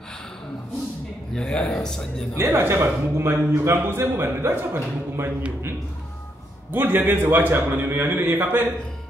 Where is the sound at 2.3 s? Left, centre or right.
Right.